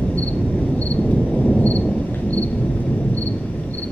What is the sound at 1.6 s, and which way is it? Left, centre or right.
Thunder, left.